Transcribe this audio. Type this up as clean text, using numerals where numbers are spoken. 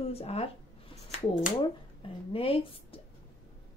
Twos are 4, and next.